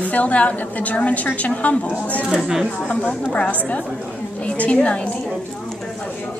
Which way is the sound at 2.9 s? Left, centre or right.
Left.